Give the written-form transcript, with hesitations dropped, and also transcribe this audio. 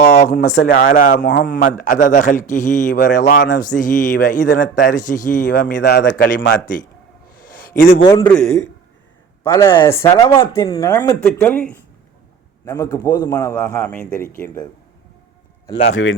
அல்லாஹும்ம ஸல்லி அலா முஹம்மத் அதத ஹல்கிஹி வ ரிலா நஃப்ஸிஹி வ இதனத் அர்ஷிஹி வ மிதாத கலிமாத்தி. இது போன்று பல ஸலவாத்தின் நிஅமத்துக்கள் நமக்கு போதுமானதாக அமைந்திருக்கின்றது. அல்லாஹுவின்.